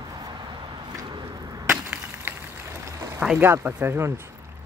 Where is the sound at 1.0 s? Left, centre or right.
Right.